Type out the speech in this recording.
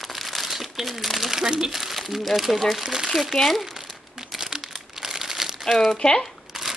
Chicken and the honey. Okay, there's the chicken. Okay.